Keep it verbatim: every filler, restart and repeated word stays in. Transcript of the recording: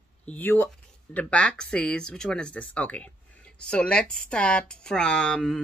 You, the back says, which one is this? Okay. So let's start from.